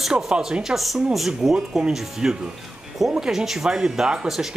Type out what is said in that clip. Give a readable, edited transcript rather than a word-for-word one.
Isso que eu falo, se a gente assume um zigoto como indivíduo, como que a gente vai lidar com essas